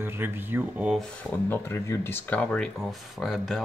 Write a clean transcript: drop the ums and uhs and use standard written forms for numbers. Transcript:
Review of, or not review, discovery of Dell.